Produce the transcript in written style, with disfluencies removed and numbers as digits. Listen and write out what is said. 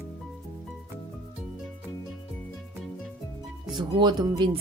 Згодом він